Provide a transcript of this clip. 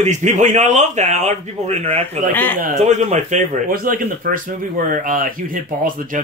These people, you know, I love that. However people interact with them. It's always been my favorite. Was it like in the first movie where he would hit balls, the judge